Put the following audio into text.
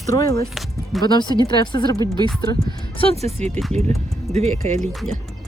Строїлась, бо нам сьогодні треба все зробити швидко. Сонце світить, Юля. Диви, яка я літня.